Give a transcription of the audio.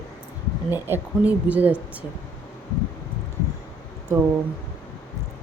মানে এখনই বোঝা যাচ্ছে। তো।